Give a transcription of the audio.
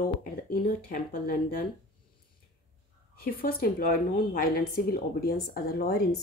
Law at the Inner Temple, London. He first employed non-violent civil obedience as a lawyer in